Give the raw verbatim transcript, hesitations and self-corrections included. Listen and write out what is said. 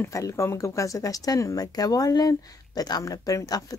እንፈልገው ምግብ ጋር አዘጋጅተን እንመገበዋለን። በጣም ነበር የሚጣፍጥ።